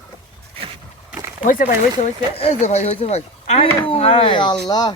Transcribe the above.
হয়েছে ভাই, হয়েছে হয়েছে। এই যে ভাই, হয়েছে ভাই। আরে ভাই। আল্লাহ।